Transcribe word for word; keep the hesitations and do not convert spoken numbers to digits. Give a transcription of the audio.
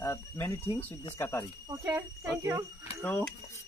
Many things with this Qatari. Okay, thank you. So.